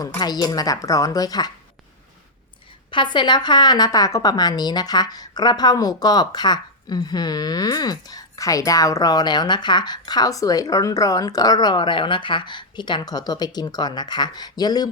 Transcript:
นไพรเย็นมาดับร้อนด้วยค่ะ ผัดเสร็จแล้วค่ะหน้าตาก็ประมาณนี้นะคะ กระเพราหมูกรอบค่ะ ไข่ดาวรอแล้วนะคะ ข้าวสวยร้อนๆก็รอแล้วนะคะ พี่กันขอตัวไปกินก่อนนะคะ อย่าลืม